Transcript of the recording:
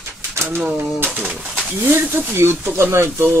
言えるとき言っとかないと。